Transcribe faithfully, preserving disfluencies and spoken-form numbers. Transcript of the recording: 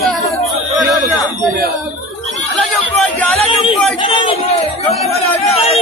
Alhajin Kogi, Alhajin Kogi.